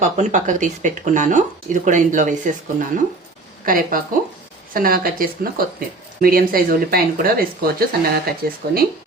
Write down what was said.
పప్పుని పక్కకు తీసి పెట్టుకున్నాను. ఇది కూడా ఇందులో వేసేసుకున్నాను. కరివేపాకు, సన్నగా కట్ చేసుకున్న కొత్తిమీర, మీడియం సైజ్ ఉల్లిపాయను కూడా వేసుకోవచ్చు సన్నగా కట్ చేసుకొని.